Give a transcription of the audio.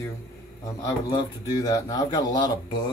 I would love to do that. Now, I've got a lot of books.